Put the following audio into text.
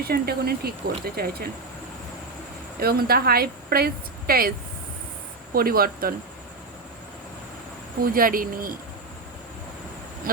সিচুয়েশনটাকে উনি ঠিক করতে চাইছেন। এবং the high priestess, পরিবর্তন, পূজারিনী।